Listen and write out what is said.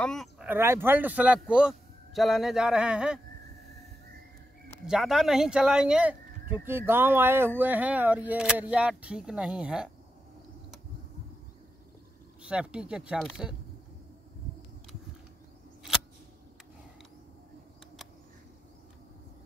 हम rifled slug को चलाने जा रहे हैं। ज़्यादा नहीं चलाएंगे क्योंकि गांव आए हुए हैं और ये एरिया ठीक नहीं है सेफ्टी के ख्याल से।